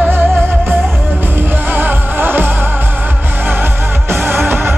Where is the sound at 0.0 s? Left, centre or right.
Right.